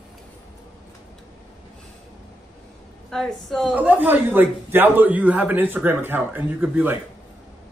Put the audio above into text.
Alright, so I love how you like download, you have an Instagram account and you could be like,